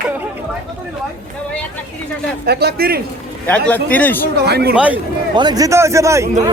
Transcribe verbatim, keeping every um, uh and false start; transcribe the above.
এক লাখ তিরিশ। এক লাখ তিরিশ। ভাই, অনেক জিতা হয়েছে ভাই।